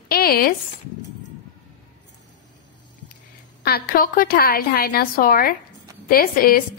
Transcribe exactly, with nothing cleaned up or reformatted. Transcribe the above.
is a crocodile dinosaur. This is